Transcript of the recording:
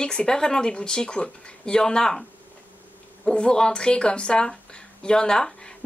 C'est pas vraiment des boutiques où il y en a où vous rentrez comme ça, il y en a.